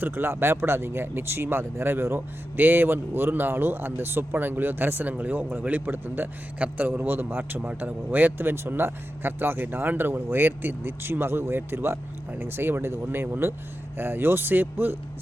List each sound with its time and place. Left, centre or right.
0.0 s speech: right